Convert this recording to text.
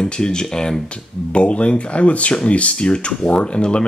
Vintage and Bolink, I would certainly steer toward an